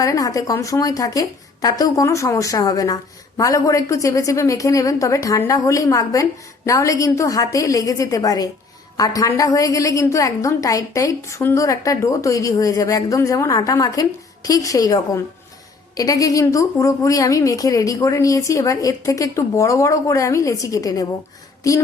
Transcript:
পারেন, হাতে কম সময় থাকে, তাতেও কোনো সমস্যা হবে না। ভালো করে একটু চেপে চেপে মেখে নেবেন, তবে ঠান্ডা হলেই মাখবেন, না হলে কিন্তু হাতে লেগে যেতে পারে। আর ঠান্ডা হয়ে গেলে কিন্তু একদম টাইট টাইট সুন্দর একটা ডো তৈরি হয়ে যাবে, একদম যেমন আটা মাখেন ঠিক সেই রকম। এটাকে কিন্তু পুরোপুরি আমি মেখে রেডি করে নিয়েছি। এবার এর থেকে একটু বড় বড় করে আমি লেচি কেটে নেব। তিন।